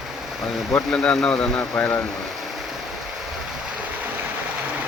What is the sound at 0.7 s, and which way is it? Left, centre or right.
Speech, centre.